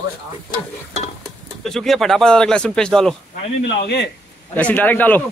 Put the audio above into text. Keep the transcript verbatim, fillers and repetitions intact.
तो चुकी है, फटाफट अदरक लहसुन पेस्ट डालो, मिलाओगे ऐसे डायरेक्ट डालो।